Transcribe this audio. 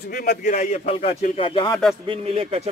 भी मत गिराइए, फल का छिलका, जहां डस्टबिन मिले कचरा।